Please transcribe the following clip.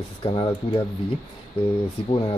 Scanalature a V, si pone.